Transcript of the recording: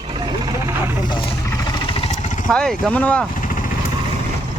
Hi గమనవా.